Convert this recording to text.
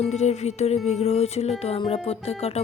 মন্দিরের ভিতরে বিগ্রহ ছিল, তো আমরা প্রত্যেক কটা।